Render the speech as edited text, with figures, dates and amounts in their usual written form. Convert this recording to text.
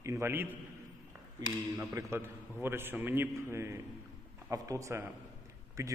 Інвалід і, наприклад, говорить, що мені б авто це.